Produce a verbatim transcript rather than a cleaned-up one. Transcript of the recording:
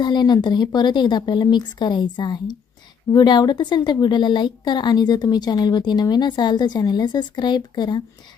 झाल्यानंतर हे परत एकदा आपल्याला मिक्स करायचं आहे. व्हिडिओ आवडत असेल तर व्हिडिओला लाईक करा आणि जर तुम्ही चॅनलवरती नवीन असाल तर चॅनलला सबस्क्राईब करा.